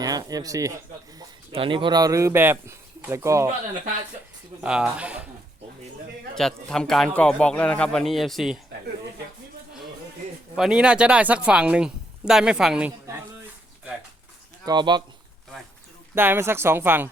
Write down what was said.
ฮะ FC ตอนนี้พวกเรารื้อแบบแล้วก็ จะทำการก่อบล็อกแล้วนะครับ วันนี้ FC วันนี้น่าจะได้สักฝั่งหนึ่งได้ไหมฝั่งหนึ่ง ก่อบล็อก ได้ไหมสักสองฝั่ง